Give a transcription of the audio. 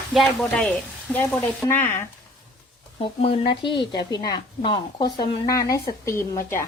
ยายบ่ได้หน้า60,000 นาทีจ้ะพี่น้องโฆษณาใน stream มาจ้ะ